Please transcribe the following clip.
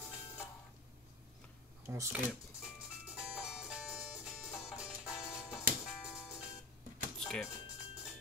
I'll skip. Skip.